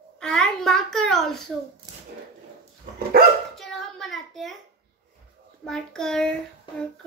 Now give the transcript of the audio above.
And marker also. चलो हम बनाते हैं मार्कर।